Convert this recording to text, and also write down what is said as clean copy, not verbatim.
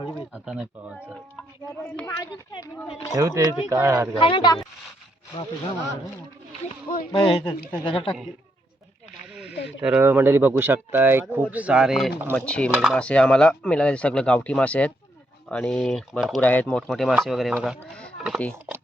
आता नाही पावायचा. ठेवते ते काय हात घालतो. तर मंडळी बघू शकताय, खूप सारे मच्छी म्हणजे मासे आम्हाला मिळाले. सगळे गावठी मासे आहेत आणि भरपूर आहेत मोठमोठे मासे वगैरे. बघा किती.